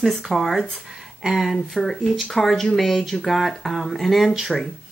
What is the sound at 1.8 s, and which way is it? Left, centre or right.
Speech, centre.